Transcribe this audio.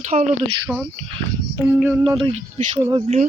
Tarlada şu an. Onun yanına da gitmiş olabilir.